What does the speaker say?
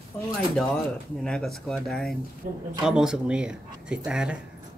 អូ idol អ្នកណាក៏ស្គាល់ដែរអូបងសុកនីស៊ីស្អាត។